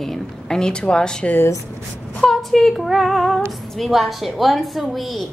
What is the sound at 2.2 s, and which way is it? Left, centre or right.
Female singing, centre.